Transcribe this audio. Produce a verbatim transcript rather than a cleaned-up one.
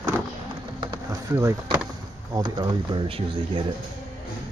I feel like all the early birds usually get it.